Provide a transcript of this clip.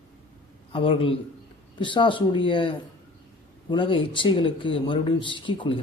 அவர்கள் பிசாசுடைய உலக இச்சைகளுக்கு மறுபடியும் சிக்கிக் கொள்கிறார்கள்.